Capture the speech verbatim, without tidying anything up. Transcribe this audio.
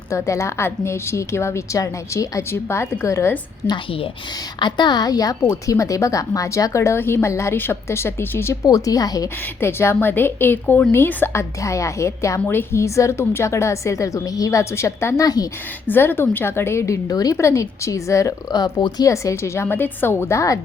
त्याला आज्ञेची किंवा विचारण्याची अजिबात गरज नाही आहे. आता या पोथीमध्ये बघा, माझ्याकडं ही मल्हारी सप्तशतीची जी पोथी आहे त्याच्यामध्ये एकोणीस अध्याय आहेत. त्यामुळे ही जर तुमच्याकडं असेल तर तुम्ही ही वाचू शकता. नाही जर तुमच्याकडे दिंडोरी प्रणीतची जर पोथी असेल ज्याच्यामध्ये चौदा.